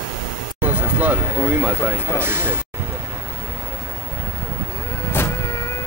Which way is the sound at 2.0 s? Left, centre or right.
Right.